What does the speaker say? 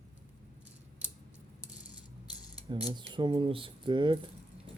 Evet, somunu sıktık.